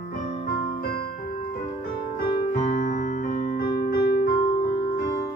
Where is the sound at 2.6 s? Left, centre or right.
Left.